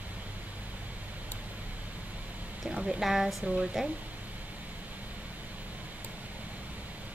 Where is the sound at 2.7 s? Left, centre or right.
Right.